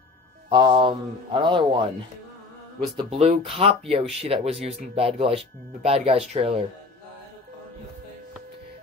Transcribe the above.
Another one was the blue cop Yoshi that was used in the Bad Guys trailer.